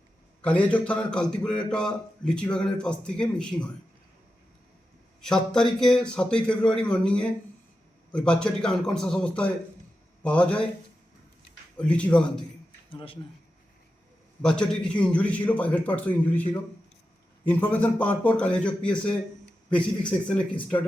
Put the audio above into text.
কালিয়াচক থানার কালতিপুরের একটা লিচি বাগানের পাশ থেকে মিসিং হয়। 7 তারিখে, 7ই ফেব্রুয়ারি মর্নিংয়ে ওই বাচ্চাটিকে আনকনসিয়াস অবস্থায় পাওয়া যায় ওই লিচি বাগান থেকে। বাচ্চাটির কিছু ইঞ্জুরি ছিল, প্রাইভেট পার্টসও ইঞ্জুরি ছিল। ইনফরমেশান পাওয়ার পর কালিয়াচক পিএসএ স্পেসিফিক সেকশনে কেস স্টার্ট।